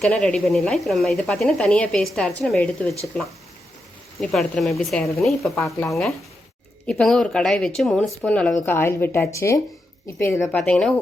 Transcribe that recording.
சிக்கனை ரெடி பண்ணிடலாம். இப்போ நம்ம இதை பார்த்தீங்கன்னா தனியாக பேஸ்ட்டாக அரைச்சி நம்ம எடுத்து வச்சுக்கலாம். இப்போ அடுத்து நம்ம எப்படி செய்கிறதுன்னு இப்போ பார்க்கலாங்க. இப்போங்க ஒரு கடாய் வச்சு 3 ஸ்பூன் அளவுக்கு ஆயில் விட்டாச்சு. இப்போ இதில் பார்த்தீங்கன்னா